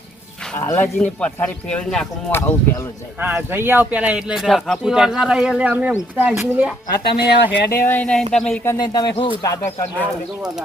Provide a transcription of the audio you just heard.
હાલાજીની પથારી ફેરવી નાખું, હું આવું પેલો જાય. હા, જઈ આવો પેલા એટલે શક્તિ વગર એટલે અમે ઊંઘતા છીએ લે. હા, તમે હવે હેડે હોય નહીં, તમે ઈકન નહીં, તમે શું દાદર કરી લેવો?